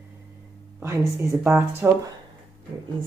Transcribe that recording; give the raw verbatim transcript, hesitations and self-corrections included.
Behind us is a bathtub. There is